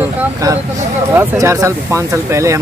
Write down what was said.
का 4 साल 5 साल पहले।